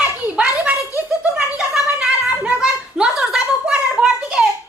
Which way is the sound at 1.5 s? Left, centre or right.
Centre.